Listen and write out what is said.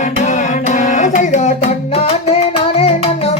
நானா. செய்த தன்னானே நானே நன்னம்.